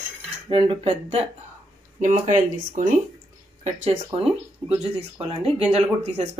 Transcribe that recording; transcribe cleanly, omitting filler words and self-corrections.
రెండు పెద్ద నిమ్మకాయలు తీసుకొని కట్ చేసుకొని గుజ్జు తీసుకోవాలండి. గింజలు కూడా తీసేసి.